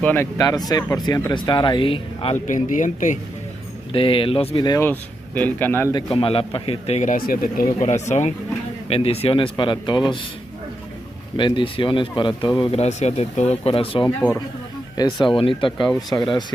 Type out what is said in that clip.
Conectarse, por siempre estar ahí al pendiente de los videos del canal de Comalapa GT. Gracias de todo corazón. Bendiciones para todos. Bendiciones para todos. Gracias de todo corazón por esa bonita causa. Gracias.